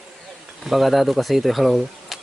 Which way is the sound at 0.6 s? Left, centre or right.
Centre.